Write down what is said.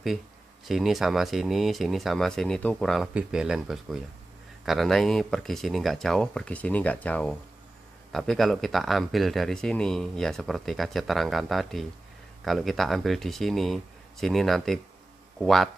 Lebih sini sama sini, sini sama sini tuh kurang lebih balance bosku ya. Karena ini pergi sini nggak jauh, pergi sini nggak jauh. Tapi kalau kita ambil dari sini, ya seperti Kajet terangkan tadi, kalau kita ambil di sini, sini nanti kuat.